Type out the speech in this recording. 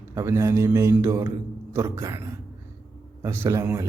അപ്പോൾ ഞാൻ ഈ മെയിൻ ഡോറ് തുറക്കുകയാണ്. അസ്സലാമു.